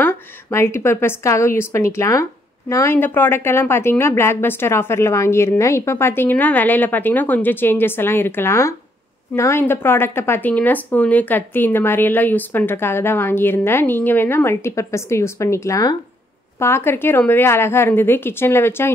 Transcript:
Multi பர்பஸ்க்காக use பண்ணிக்கலாம். நான் இந்த ப்ராடக்டெல்லாம் பார்த்தீங்கன்னா பிளாக் பஸ்டர் ஆஃபரில் வாங்கியிருந்தேன். இப்போ பார்த்தீங்கன்னா விலையில பார்த்தீங்கன்னா கொஞ்சம் சேஞ்சஸ் எல்லாம் இருக்கலாம். நான் இந்த ப்ராடக்டை பார்த்தீங்கன்னா ஸ்பூனு, கத்தி இந்த மாதிரியெல்லாம் யூஸ் பண்ணுறதுக்காக தான் வாங்கியிருந்தேன். நீங்கள் வேணால் மல்டி பர்பஸ்க்கு யூஸ் பண்ணிக்கலாம். பார்க்குறக்கே ரொம்பவே அழகாக இருந்தது. கிச்சனில் வச்சா.